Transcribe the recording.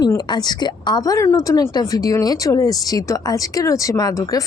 আজকে আবারও নতুন একটা ভিডিও নিয়ে চলে এসেছি। তো আজকে রয়েছে মা দুর্গার।